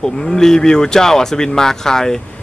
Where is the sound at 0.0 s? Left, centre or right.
Centre.